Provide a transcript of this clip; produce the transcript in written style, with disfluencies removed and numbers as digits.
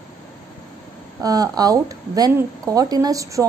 Out when caught in a strong.